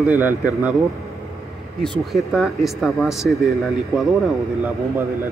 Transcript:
Del alternador y sujeta esta base de la licuadora o de la bomba de la